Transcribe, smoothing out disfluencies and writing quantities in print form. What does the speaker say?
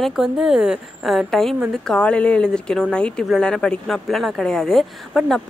எனக்கு வந்து டைம் வந்து காலையிலே எழுந்திரிக்கணும், நைட் இவ்வளோ நேரம் படிக்கணும் அப்படிலாம் நான் கிடையாது. பட் நான்.